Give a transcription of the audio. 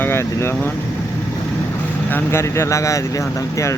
লাগাই দিল। এখন এখন গাড়িটা লাগাই দিলে এখন তেল।